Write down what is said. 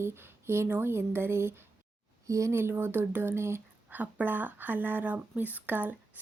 ಏನೋ ಎಂದರೆ. ಏನಿಲ್ವೋ ದೊಡ್ಡೋನೆ, ಹಪ್ಳ, alarm, miss call.